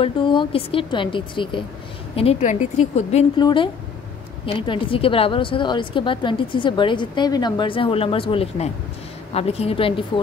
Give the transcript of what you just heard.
To हो किसके, 23 के, यानी 23 खुद भी इंक्लूड है, यानी 23 के बराबर हो सकता है, और इसके बाद 23 से बड़े जितने भी नंबर्स हैं होल नंबर्स वो लिखना है। आप लिखेंगे 24,